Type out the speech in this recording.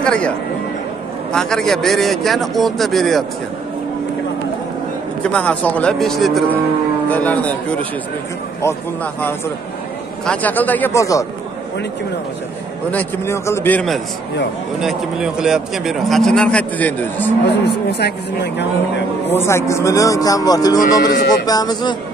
Paqirga. Paqirga berayotgani 10 ta beryapti ekan. Ikki mahal sog'ilab 5 litrdan. Xitoylarni ham ko'rishingiz mumkin. Hozir pul narxini so'rab. Qancha qildi aka bozor? 12 million qo'shadi. 12 million qildi, bermadingiz. Yo'q. 12 million qilyapti ekan, bermadi. Qancha narx aytdingiz endi o'zingiz? O'zimiz 18 million kam bo'lyapti. 18 million kam bor. Telefon nomeringizni qo'yib qo'yamizmi?